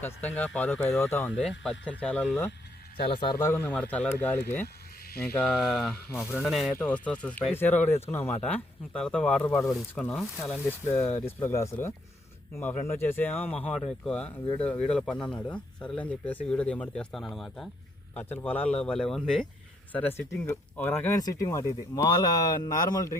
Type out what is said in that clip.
ఖచ్చితంగా 4:45 అవుతా ఉంది. పచ్చని చాలల్లో చాలా సరదాగా ఉంది అన్నమాట చల్లటి గాలికి. ఇంకా మా ఫ్రెండ్ నేనైతే వస్తూ వస్తూ స్ప్రైట్ చీర ఒకటి తెచ్చుకున్నాం అన్నమాట. తర్వాత వాటర్ బాటిల్ కూడా తెచ్చుకున్నాం. అలాంటి డిస్ప్లే గ్లాసులు. మా ఫ్రెండ్ వచ్చేసి ఏమో మొహమాటం ఎక్కువ, వీడియోలో పడినన్నాడు. సరేలే అని చెప్పేసి వీడియో తీయమంటే తీస్తాను అనమాట. పచ్చని పొలాల్లో భలే ఉంది. సరే సిట్టింగ్ ఒక రకమైన సిట్టింగ్ మాట ఇది. మామూలు నార్మల్ డ్రింక్.